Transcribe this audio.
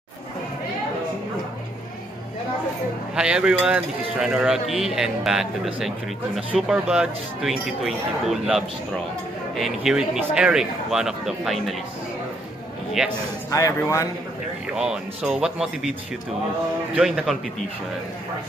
Hi everyone, this is Rano Rocky and back to the Century Tuna Superbods 2022 Love Strong. And here with Miss Eric, one of the finalists. Yes. Hi everyone. Yon. So what motivates you to join the competition?